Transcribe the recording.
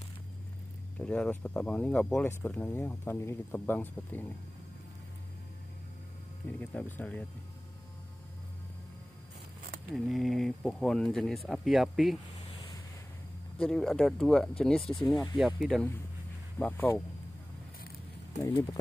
Jadi harus pertambangan ini nggak boleh sebenarnya hutan ini ditebang seperti ini. Ini kita bisa lihat nih. Ini pohon jenis api-api. Jadi ada dua jenis di sini, api-api dan bakau. Nah, ini bekas.